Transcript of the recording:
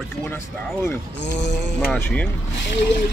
Qué buena está, güey. Machine.